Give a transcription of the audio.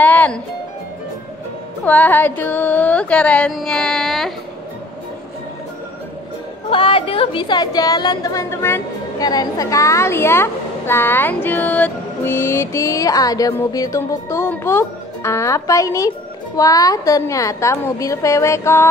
Waduh, kerennya. Waduh, bisa jalan teman-teman. Keren sekali ya. Lanjut. Widih, ada mobil tumpuk-tumpuk. Apa ini? Wah, ternyata mobil VW.